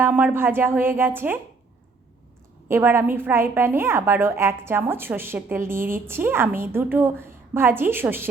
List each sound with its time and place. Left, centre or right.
0.0 s a woman's voice: centre
2.6 s a woman's voice: centre